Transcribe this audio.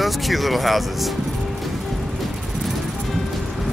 Those cute little houses.